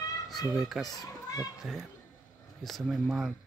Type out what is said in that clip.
सुबह का वक्त है, इस समय माँ।